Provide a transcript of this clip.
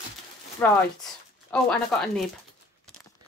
Right. Oh, and I got a nib.